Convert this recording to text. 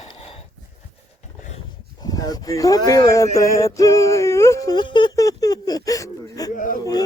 Happy birthday to you.